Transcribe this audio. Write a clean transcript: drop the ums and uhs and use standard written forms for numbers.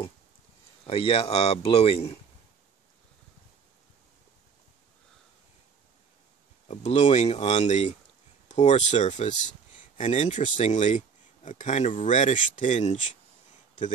A bluing. A bluing on the pore surface, and interestingly, a kind of reddish tinge to the